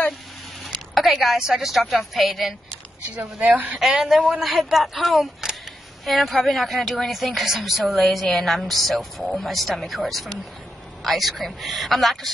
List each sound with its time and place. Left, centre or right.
0.9 s a woman's voice: centre
3.2 s speech: right
3.8 s a woman's voice: centre